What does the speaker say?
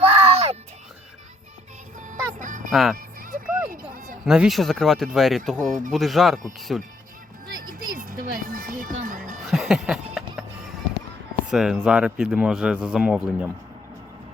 Тато, А, закрой двері. Навіщо закривати двері? Того буде жарко, кисюль. Ну, іди давай зі своєю камерою. Все, зараз підемо вже за замовленням.